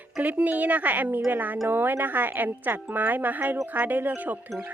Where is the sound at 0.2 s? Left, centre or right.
Right.